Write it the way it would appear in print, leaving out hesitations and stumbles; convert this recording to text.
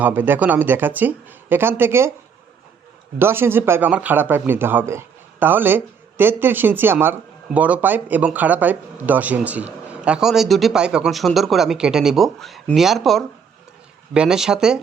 হবে। দেখুন আমি দেখাচ্ছি, এখান থেকে 10 ইঞ্চি পাইপ আমার খাড়া পাইপ নিতে হবে। তাহলে 33 ইঞ্চি আমার বড় পাইপ এবং খাড়া পাইপ 10 ইঞ্চি। এখন এই দুটি পাইপ এখন সুন্দর করে আমি কেটে নিব। নেওয়ার পর ব্যানের সাথে।